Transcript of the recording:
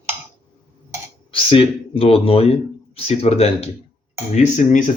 Всі до одної, всі тверденькі. 8 місяців.